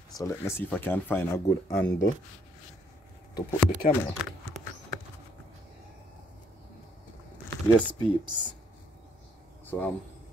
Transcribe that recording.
So let me see if I can find a good angle to put the camera. Yes, peeps. So I'm